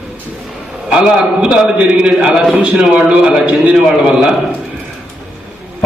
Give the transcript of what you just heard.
అలా అద్భుతాలు జరిగిన, అలా చూసిన వాళ్ళు, అలా చెందిన వాళ్ళ వల్ల.